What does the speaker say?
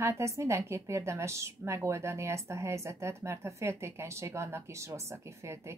Hát ezt mindenképp érdemes megoldani, ezt a helyzetet, mert a féltékenység annak is rossz, aki féltékeny.